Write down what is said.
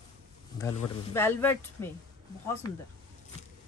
Velvet में। Velvet में बहुत सुंदर।